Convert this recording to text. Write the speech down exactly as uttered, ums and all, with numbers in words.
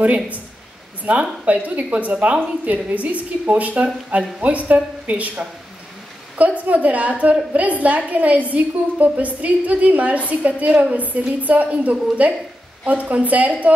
Lorenc. Znan pa je tudi kot zabavni televizijski poštar ali mojster Peška. Kot moderator brez dlake na jeziku popestri tudi marsikatero veselico in dogodek, od koncertov.